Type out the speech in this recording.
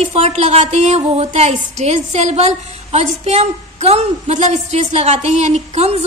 Effort लगाते हैं वो होता है स्ट्रेस सिलेबल, और जिसपे हम कम मतलब स्ट्रेस लगाते हैं यानी कम।